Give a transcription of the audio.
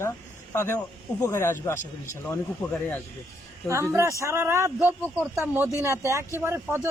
তাদের উপকারে আসবে আশা করি ইনশাল্লাহ, অনেক উপকারে আসবে। আমরা সারা রাত গল্প করতাম মদিনাতে, একেবারে ফজর।